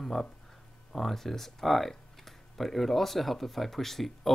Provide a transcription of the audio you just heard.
Up onto this I. But it would also help if I push the O.